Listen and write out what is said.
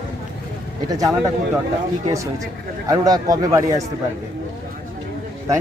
এটা জানাটা খুব দরকার, কী কেস হয়েছে আর ওরা কবে বাড়ি আসতে পারবে, তাই।